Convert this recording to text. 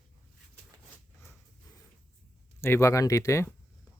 এই বাগানটিতে।